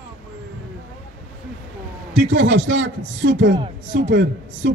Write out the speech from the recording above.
Ty kochasz, tak? Super, super, super.